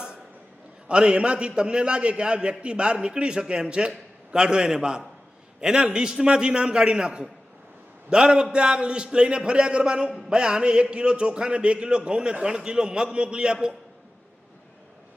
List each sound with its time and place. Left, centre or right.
0.9 s a man's voice: centre